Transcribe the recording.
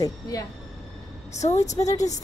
Yeah. So it's better to